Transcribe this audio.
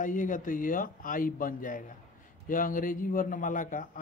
आइएगा तो यह आई बन जाएगा। यह अंग्रेजी वर्णमाला का।